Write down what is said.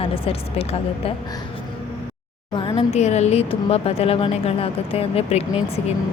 ಅನುಸರಿಸಬೇಕಾಗತ್ತೆ. ಬಾಣಂತಿಯರಲ್ಲಿ ತುಂಬ ಬದಲಾವಣೆಗಳಾಗುತ್ತೆ. ಅಂದರೆ ಪ್ರೆಗ್ನೆನ್ಸಿಗಿಂತ.